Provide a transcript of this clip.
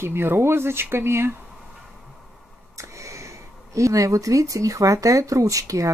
Такими розочками. И вот видите, не хватает ручки.